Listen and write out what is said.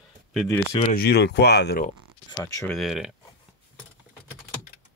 Per dire, se ora giro il quadro, faccio vedere.